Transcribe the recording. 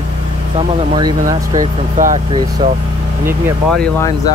Some of them weren't even that straight from factory, so, and you can get body lines that